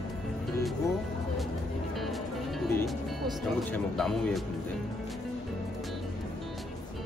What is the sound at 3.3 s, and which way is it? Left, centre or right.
Speech, centre.